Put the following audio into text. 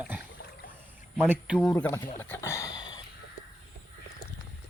മണിക്കൂർ കണക്കിന് കിടക്കാം.